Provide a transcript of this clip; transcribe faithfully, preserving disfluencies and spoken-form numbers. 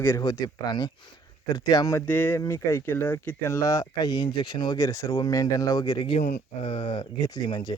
वगैरे होते प्राणी. तर त्यामध्ये मी काय केलं की त्यांना काही इंजेक्शन वगैरे सर्व मेंढ्यांना वगैरे घेऊन घेतली म्हणजे.